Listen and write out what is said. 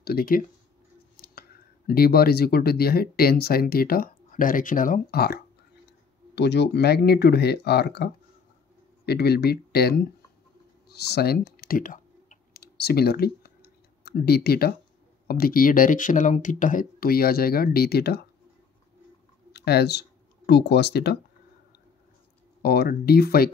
तो देखिए d bar is equal to दिया है 10 sine theta direction along r, तो जो मैग्नीट्यूड है आर का it will be 10 sine theta. Similarly d theta, अब देखिए ये direction along theta है तो ये आ जाएगा d theta as 2 cos theta, और डी फाई।